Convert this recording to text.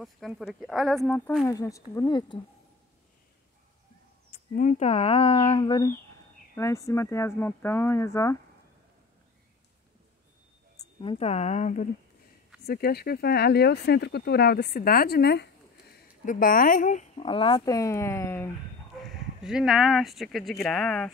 Vou ficando por aqui. Olha as montanhas, gente, que bonito. Muita árvore. Lá em cima tem as montanhas, ó. Muita árvore. Isso aqui acho que foi, ali é o centro cultural da cidade, né? Do bairro. Lá tem ginástica de graça.